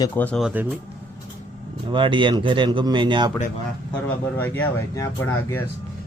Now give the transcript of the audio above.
શકો છો તમે. વાડીએ ને ઘરે ને ગમે ત્યાં આપણે ફરવા બરવા ગયા હોય ત્યાં પણ આ ગેસ.